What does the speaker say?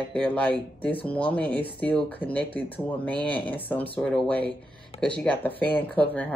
There, like this woman is still connected to a man in some sort of way, because she got the fan covering her.